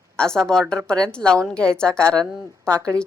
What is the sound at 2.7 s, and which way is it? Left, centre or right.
Speech, right.